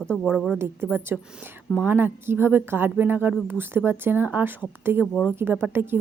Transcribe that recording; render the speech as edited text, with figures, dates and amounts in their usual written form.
কত বড় বড় দেখতে পাচ্ছ। মা না কীভাবে কাটবে না কাটবে বুঝতে পারছে না। আর সবথেকে বড় কি ব্যাপারটা কি।